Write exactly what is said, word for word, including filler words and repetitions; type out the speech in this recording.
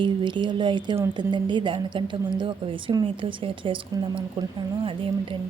ఈ వీడియోలో అయితే ఉంటుందండి. దానికంటే ముందు ఒక విషయం మీతో షేర్ చేసుకుందాం అనుకుంటున్నాను. అదేమిటంటే.